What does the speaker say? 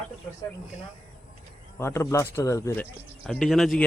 Water plaster அது பேர். அடிச்சுன்னா வச்சுக்க.